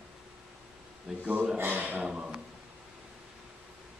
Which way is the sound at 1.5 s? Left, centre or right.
Right.